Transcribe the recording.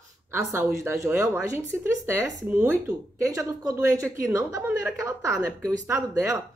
A saúde da Joelma, a gente se entristece muito. Quem já não ficou doente aqui, não da maneira que ela tá, né? Porque o estado dela.